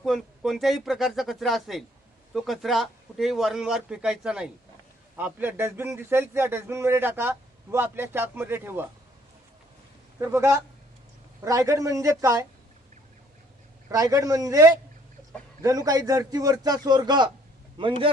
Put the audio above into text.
कोणत्याही प्रकारचा कचरा असेल तो कचरा कुठेही वारंवार फेकायचा नाही. आपल्या डस्टबिन दिसेल त्या डस्टबिनमध्ये टाका किंवा आपल्या स्टॉकमध्ये ठेवा. तर बघा, रायगड म्हणजे काय? रायगड म्हणजे जणू काही धर्तीवरचा स्वर्ग म्हणजे.